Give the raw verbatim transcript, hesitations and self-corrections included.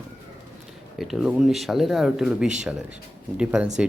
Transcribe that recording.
এটা হলো উনিশ সালের আর ওইটা হলো বিশ সালের, ডিফারেন্স।